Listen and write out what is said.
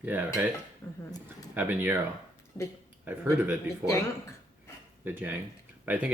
Yeah, right? Habanero. I've heard of it before. Jang. The Jang. But I think